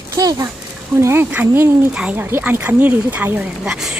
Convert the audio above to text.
해요. 오늘 간니닌니 다이어리, 아니 간니리리 다이어리란다.